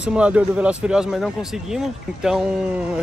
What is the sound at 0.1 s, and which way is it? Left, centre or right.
Speech, centre.